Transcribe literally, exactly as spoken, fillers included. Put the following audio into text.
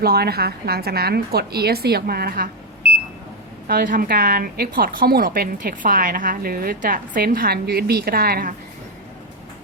ร้อยนะคะ หลังจากนั้นกด E S C ออกมานะคะ เราจะทำการ export ข้อมูลออกเป็น text file นะคะ หรือจะ send ผ่าน U S B ก็ได้นะคะ